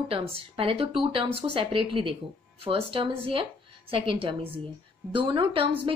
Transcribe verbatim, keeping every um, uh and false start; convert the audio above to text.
Terms, पहले तो to terms को सेपरेटली देखो। First term is here, second term is here. दोनों टर्म्स में।